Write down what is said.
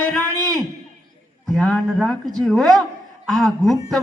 રાણી, ધ્યાન રાખજે હો, આ ગુપ્ત.